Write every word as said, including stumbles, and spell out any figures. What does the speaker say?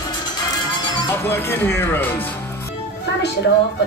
Hardworking heroes. Finish it off with.